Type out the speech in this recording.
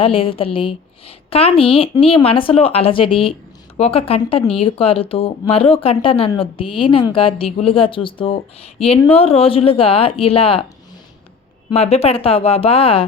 లేదు తల్లి. కానీ నీ మనసులో అలజడి, ఒక కంట నీరు కారుతూ మరో కంట నన్ను దీనంగా దిగులుగా చూస్తూ ఎన్నో రోజులుగా ఇలా మభ్యపెడతావు బాబా.